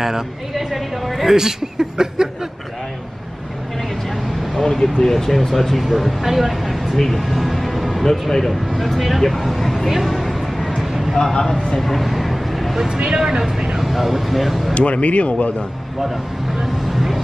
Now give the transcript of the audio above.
Anna. Are you guys ready to order? Yeah, I am. What can I get you? I want to get the Channelside cheeseburger. How do you want it cooked? Medium. No tomato. No tomato? Yep. For you? I want the same thing. With tomato or no tomato? With tomato. You want a medium or well done? Well done.